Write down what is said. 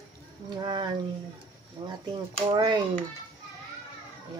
Yan. Ang ating corn.